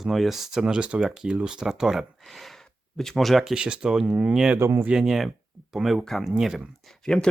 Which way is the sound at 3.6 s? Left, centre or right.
Right.